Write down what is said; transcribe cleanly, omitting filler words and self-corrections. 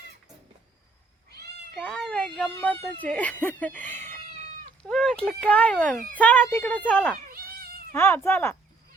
काय बाई गंमतच आहे. मी म्हटलं काय बर, चला तिकडं चला, हा चला.